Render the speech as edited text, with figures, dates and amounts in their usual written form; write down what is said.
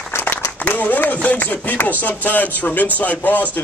You know, one of the things that people sometimes from inside Boston